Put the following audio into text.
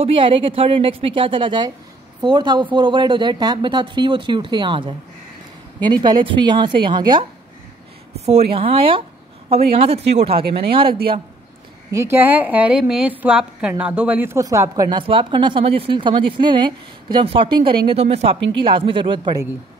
भी एरे के third index पे क्या चला जाए, 4 था वो 4 ओवरराइड हो जाए, टैम्प में था 3 वो 3 उठ के यहाँ आ जाए, यानी पहले 3 यहाँ से यहाँ गया, 4 यहाँ आया और फिर यहाँ से 3 को उठा के मैंने यहाँ रख दिया। ये क्या है, एरे में स्वैप करना, दो वैल्यूज़ को स्वैप करना। स्वैप करना समझ इसलिए लें कि जब हम सॉर्टिंग करेंगे तो हमें स्वैपिंग की लाजमी ज़रूरत पड़ेगी।